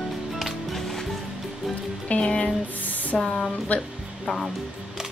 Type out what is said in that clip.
And some lip balm.